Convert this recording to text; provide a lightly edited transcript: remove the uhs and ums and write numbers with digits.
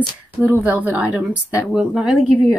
Little velvet items that will not only give you